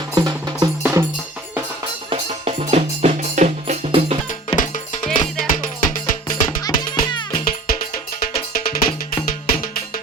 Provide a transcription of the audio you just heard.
এই দেখো।